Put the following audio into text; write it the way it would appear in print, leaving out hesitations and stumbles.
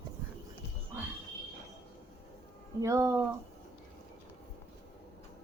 Yo.